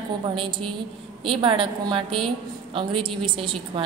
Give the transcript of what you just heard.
ભણે છે એ બાળકો માટે અંગ્રેજી વિષય શીખવાનો.